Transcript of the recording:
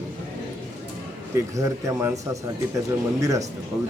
ते घर त्या माणसासाठी त्याचं मंदिर असतं, पवित्र.